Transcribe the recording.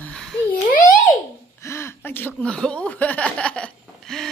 Cái gì? Con chuột ngủ.